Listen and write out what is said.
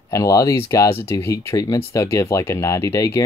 And a lot of these guys that do heat treatments, they'll give like a 90-day